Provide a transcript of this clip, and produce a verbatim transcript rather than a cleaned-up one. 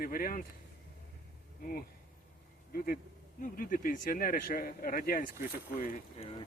Варіант. Ну, люди, ну, люди пенсіонери ще радянської такої е,